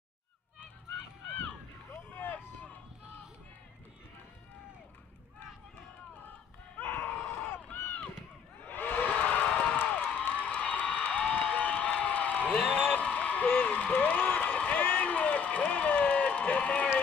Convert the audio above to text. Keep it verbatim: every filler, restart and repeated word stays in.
That is blocked and recovered. Damari.